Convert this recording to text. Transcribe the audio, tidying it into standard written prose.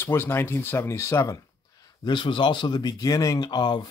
Was 1977. This was also the beginning of